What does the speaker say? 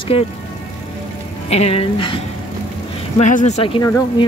And my husband's like, you know, don't, you